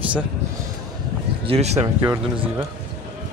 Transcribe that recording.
Hepsi giriş demek gördüğünüz gibi.